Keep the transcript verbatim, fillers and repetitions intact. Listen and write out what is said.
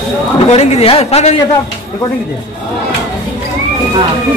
Recording कीजिए, साथ recording कीजिए। हाँ।